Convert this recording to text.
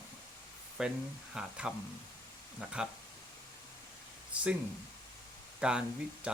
เฟ้นหาธรรม นะครับ ซึ่ง การวิจัย